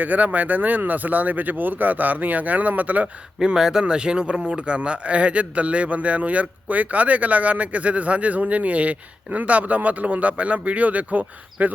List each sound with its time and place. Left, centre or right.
0.0 s speech: right
3.3 s speech: centre; by 11.7 s right